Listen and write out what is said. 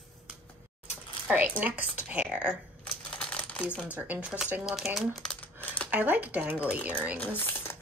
All right, next pair. These ones are interesting looking. I like dangly earrings.